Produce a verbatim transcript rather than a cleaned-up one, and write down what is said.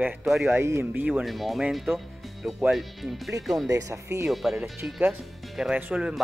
Vestuario ahí en vivo en el momento, lo cual implica un desafío para las chicas que resuelven.